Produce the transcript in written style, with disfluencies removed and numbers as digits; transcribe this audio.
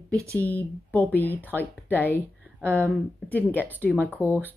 Bitty bobby type day. Didn't get to do my course.